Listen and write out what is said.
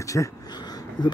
There's a